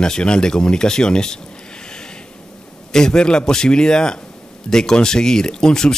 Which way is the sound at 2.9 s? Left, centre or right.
Centre.